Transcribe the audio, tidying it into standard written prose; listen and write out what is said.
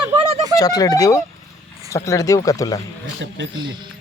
Chocolate देऊ? Chocolate देऊ का तुला? फेकली.